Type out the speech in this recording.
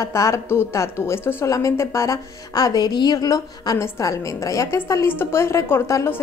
Atar tu tatú. Esto es solamente para adherirlo a nuestra almendra. Ya que está listo, puedes recortar los